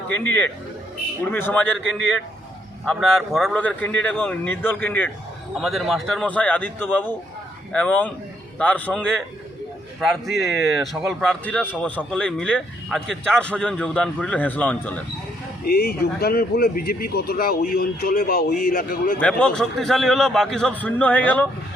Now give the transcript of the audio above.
Candidate, Kurmi সমাজের candidate, আপনার forward ব্লকের ক্যান্ডিডেট এবং নির্দল ক্যান্ডিডেট আমাদের মাস্টারমশাই আদিত্যবাবু এবং তার সঙ্গে প্রার্থী, সকল প্রার্থীরা সকলেই মিলে আজকে 400 জন যোগদান করিল হেঁসলা অঞ্চলের। এই যোগদানের ফলে বিজেপি কতটা ওই অঞ্চলে বা ওই এলাকাগুলো ব্যাপক শক্তিশালী হলো, বাকি সব শূন্য হয়ে গেল।